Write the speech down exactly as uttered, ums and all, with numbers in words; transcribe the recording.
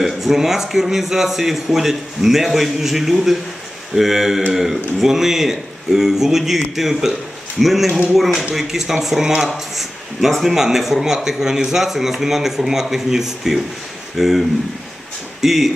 В громадські організації входять небайдужі люди, е, вони е, володіють тими. Ми не говоримо про якийсь там формат, у нас нема неформатних організацій, у нас нема неформатних ініціатив. Е, І